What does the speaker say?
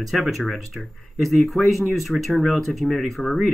The temperature register is the equation used to return relative humidity from a reading.